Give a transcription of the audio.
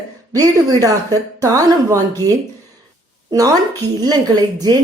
வீடு வீடாக தானம் வாங்கி 4 இல்லங்களை